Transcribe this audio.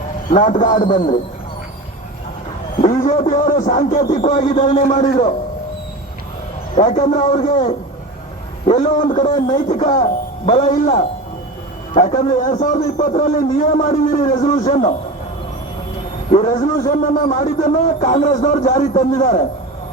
ನಾಟಕ ಆಡಿ ಬಂದ್ರಿ. ಬಿಜೆಪಿಯವರು ಸಾಂಕೇತಿಕವಾಗಿ ಧರಣಿ ಮಾಡಿದ್ರು. ಯಾಕಂದ್ರೆ ಅವ್ರಿಗೆ ಎಲ್ಲೋ ಒಂದ್ ಕಡೆ ನೈತಿಕ ಬಲ ಇಲ್ಲ. ಯಾಕಂದ್ರೆ 2020ರಲ್ಲಿ ನೀವೇ ಮಾಡಿದಿರಿ ರೆಸಲ್ಯೂಷನ್. ಈ ರೆಸಲ್ಯೂಷನ್ ಅನ್ನ ಮಾಡಿದ್ದನ್ನು ಕಾಂಗ್ರೆಸ್ನವರು ಜಾರಿ ತಂದಿದ್ದಾರೆ.